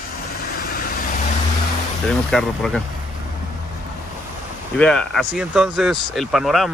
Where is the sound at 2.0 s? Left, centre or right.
Centre.